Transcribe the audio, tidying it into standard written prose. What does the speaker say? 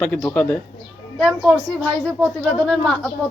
আপনাকে ধোকা দেয়? প্রেম করছি ভাই, যে প্রতিবেদনের।